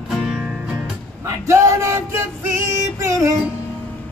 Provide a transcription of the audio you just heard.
I don't have to be pretty.